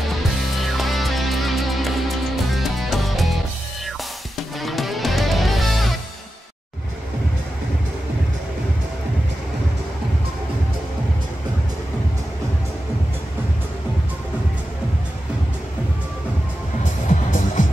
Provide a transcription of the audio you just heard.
(no speech)